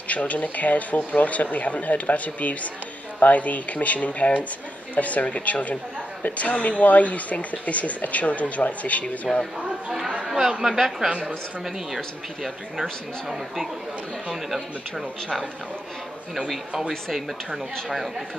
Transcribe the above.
Children are cared for, brought up. We haven't heard about abuse by the commissioning parents of surrogate children. But tell me why you think that this is a children's rights issue as well. Well, my background was for many years in pediatric nursing, so I'm a big proponent of maternal child health. You know, we always say maternal child because